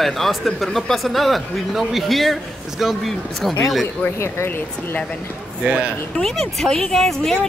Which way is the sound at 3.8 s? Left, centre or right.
Left.